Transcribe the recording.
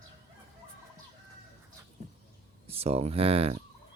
25